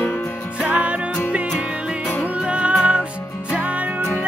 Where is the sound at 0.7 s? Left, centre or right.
Right.